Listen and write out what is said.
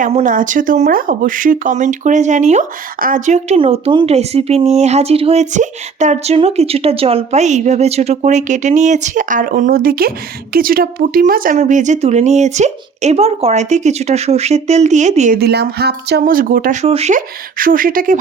কেমন আছো তোমরা অবশ্যই কমেন্ট করে জানিও। আজও একটি নতুন রেসিপি নিয়ে হাজির হয়েছি। তার জন্য কিছুটা জলপাই এইভাবে ছোট করে কেটে নিয়েছি, আর অন্যদিকে কিছুটা পুঁটি মাছ আমি ভেজে তুলে নিয়েছি। এবার কড়াইতে কিছুটা সর্ষের তেল দিয়ে দিয়ে দিলাম হাফ চামচ গোটা সর্ষে। সর্ষেটাকে